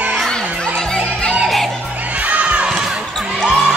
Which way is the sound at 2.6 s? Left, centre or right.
Centre.